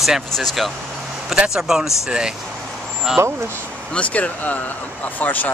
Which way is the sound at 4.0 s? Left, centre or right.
Left.